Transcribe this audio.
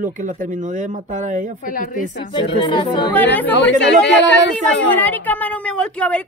Lo que la terminó de matar a ella fue que la risa. Por eso, porque yo ya casi iba a llorar y Camarón me volteó a ver.